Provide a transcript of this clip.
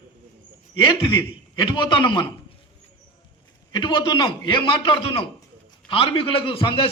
ఏంటిది ఇది? ఎటు పోతున్నాం మనం? ఎటు పోతున్నాం? ఏం మాట్లాడుతున్నాం? కార్మికులకు సందేశం.